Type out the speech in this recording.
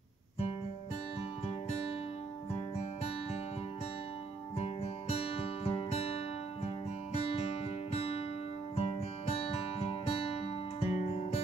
(no speech)